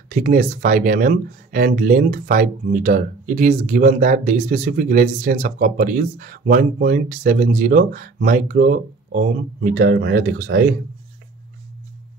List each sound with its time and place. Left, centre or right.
0.1 s speech: right